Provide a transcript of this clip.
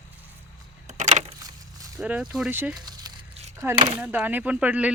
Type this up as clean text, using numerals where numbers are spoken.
तर थोडेसे खाली ना दाणे पण पडलेले.